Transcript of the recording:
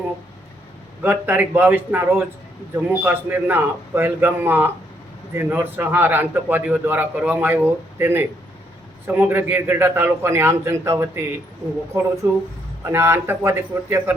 ગત તારીખ 22ના રોજ જમ્મુ કાશ્મીરના પહેલગામમાં જે નરસંહાર આતંકવાદીઓ દ્વારા કરવામાં આવ્યો તેને સમગ્ર ગીર ગઢડા તાલુકાની આમ જનતા વતી હું વખોડું છું અને આ આતંકવાદી કૃત્ય.